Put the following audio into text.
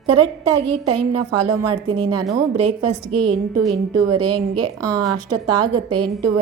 ಕರೆಕ್ಟಾಗಿ ಟೈಮ್ನ ಫಾಲೋ ಮಾಡ್ತೀನಿ ನಾನು. ಬ್ರೇಕ್ಫಾಸ್ಟ್ಗೆ 8, 8:30 ಹಂಗೆ ಅಷ್ಟೊತ್ತಾಗುತ್ತೆ. 8:30.